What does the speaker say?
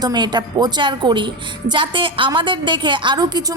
এটা প্রচার করি, যাতে আমাদের দেখে আরও কিছু।